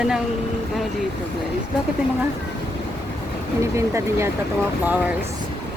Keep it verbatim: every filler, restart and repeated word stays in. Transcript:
Ng ano dito, guys. Bakit may mga binibenta din yata itong mga flowers?